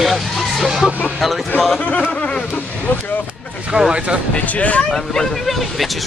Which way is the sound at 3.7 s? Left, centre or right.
Centre.